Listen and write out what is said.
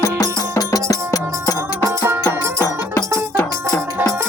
(no speech)